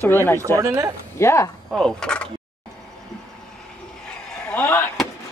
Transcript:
It's a really nice recording that? Yeah. Oh, fuck you. Fuck!